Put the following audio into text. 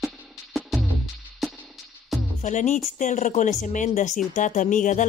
Felanitx té el reconeixement de Ciutat Amiga del